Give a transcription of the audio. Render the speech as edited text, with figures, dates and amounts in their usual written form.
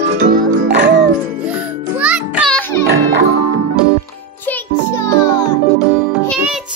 What the hell? Trick shot.